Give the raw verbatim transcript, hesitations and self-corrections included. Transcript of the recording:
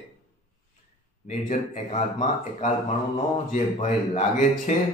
નિર્જન એકાંતમાં એકાલપણુંનો જે ભય લાગે છે.